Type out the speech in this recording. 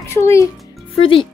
Actually, for the